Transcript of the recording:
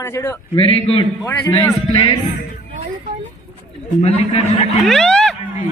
Very good, nice place. Mallikarjuna team.